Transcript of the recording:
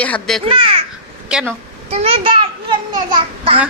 হাত দিয়ে কেন? তুমি দেখ কেমনে যাচ্ছা। হ্যাঁ।